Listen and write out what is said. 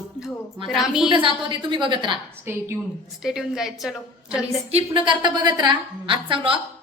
हो. तर मग आता आम्ही कुठे जातो ते तुम्ही बघत राहा. Stay tune. Stay tune guys, चलो. आणि स्किप न करता बघत राहा आजचा व्लॉग.